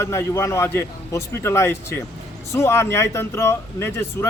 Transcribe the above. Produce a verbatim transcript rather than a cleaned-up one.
યુવાનો આજે હોસ્પિટલાઇઝ છે. શું આ ન્યાયતંત્રને જે સુરક્ષા